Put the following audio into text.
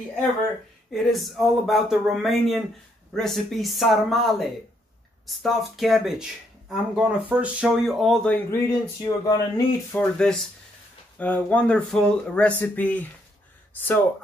Ever. It is all about the Romanian recipe sarmale, stuffed cabbage. I'm gonna first show you all the ingredients you're gonna need for this wonderful recipe. So